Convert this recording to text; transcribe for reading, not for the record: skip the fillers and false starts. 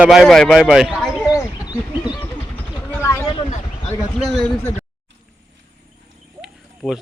Bye bye bye bye. Viral होणार. अरे घातले.